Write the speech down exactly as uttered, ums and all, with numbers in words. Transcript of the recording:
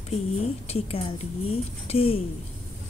Pi dikali D.